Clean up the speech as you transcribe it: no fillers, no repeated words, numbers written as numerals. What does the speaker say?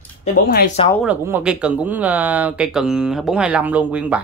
Tới 426 là cũng một cây cần, cũng cây cần 425 luôn, nguyên bản.